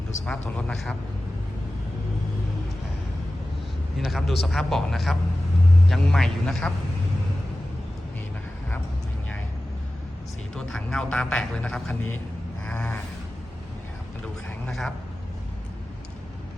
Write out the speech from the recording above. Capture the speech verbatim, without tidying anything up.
ดูสภาพตัวรถนะครับ อ่า นี่นะครับดูสภาพเบาะนะครับ ยังใหม่อยู่นะครับ นี่นะครับยังไง สีตัวถังเงาตาแตกเลยนะครับคันนี้อ่า นี่ครับมาดูแข็งนะครับ